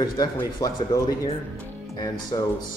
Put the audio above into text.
There's definitely flexibility here, and so